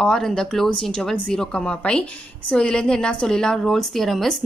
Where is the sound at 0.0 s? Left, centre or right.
Centre.